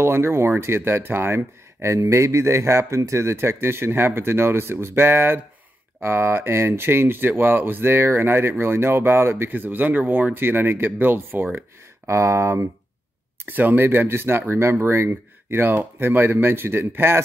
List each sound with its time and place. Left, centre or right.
0.0 s speech: right
9.5 s speech: right
12.1 s speech: right
13.5 s speech: right